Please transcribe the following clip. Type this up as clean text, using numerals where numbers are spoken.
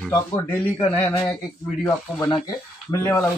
तो आपको डेली का नया नया एक एक वीडियो आपको बना के मिलने वाला।